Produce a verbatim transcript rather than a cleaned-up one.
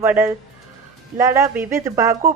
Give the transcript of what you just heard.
વડલાના વિવિધ ભાગો.